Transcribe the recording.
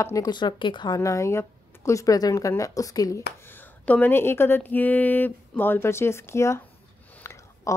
आपने कुछ रख के खाना है या कुछ प्रेजेंट करना है उसके लिए। तो मैंने एक अदद ये बाउल परचेज़ किया।